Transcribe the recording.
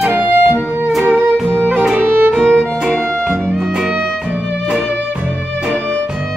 (no speech)